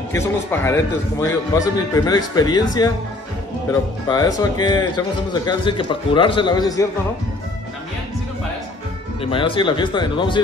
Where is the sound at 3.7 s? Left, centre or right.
Centre.